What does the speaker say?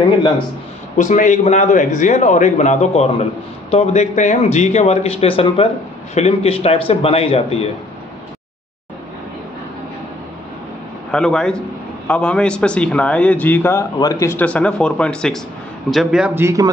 Lungs, उसमें एक बना दो एक्सियल और एक बना दो कॉर्नल। तो अब देखते हैं हम जी के वर्क स्टेशन पर फिल्म किस टाइप से बनाई जाती है। हेलो गाइज, अब हमें इस पर सीखना है। ये जी का वर्क स्टेशन है 4.6। जब भी आप जी की